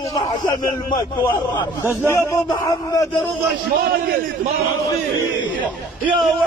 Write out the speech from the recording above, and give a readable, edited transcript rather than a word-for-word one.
ومحزم المكورة. يا أبو محمد رضا ما قلت ما فيك يا.